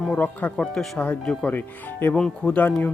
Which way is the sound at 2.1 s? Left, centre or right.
Centre.